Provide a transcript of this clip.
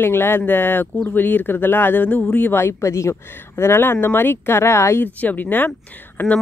இல்லைங்களா, இந்த கூடு வெளியே இருக்கிறதெல்லாம் அது வந்து உரிய வாய்ப்பு அதிகம். அதனால் அந்த மாதிரி கரை ஆயிடுச்சு அப்படின்னா அந்த.